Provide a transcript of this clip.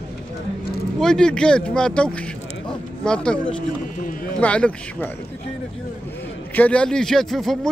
وين لقيت؟ ما عطوكش، ما عطوكش، ما عليكش، ما عليكش. كان اللي جات في فمو.